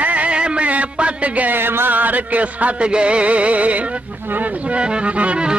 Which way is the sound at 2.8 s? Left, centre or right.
Right.